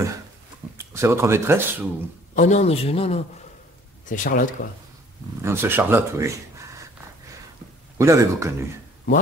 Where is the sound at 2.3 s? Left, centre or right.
Left.